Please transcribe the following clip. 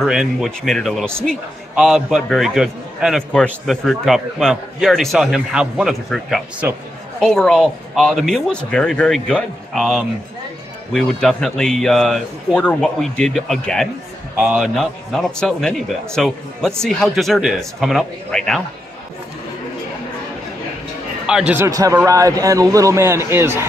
In, which made it a little sweet, but very good. And of course, the fruit cup. Well, you already saw him have one of the fruit cups. So overall, the meal was very, very good. We would definitely order what we did again. Not upset with any of it. So let's see how dessert is coming up right now. Our desserts have arrived, and little man is